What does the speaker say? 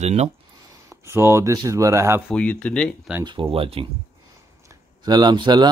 ነው። So this is what I have for you today. Thanks for watching. ሰላም ሰላም።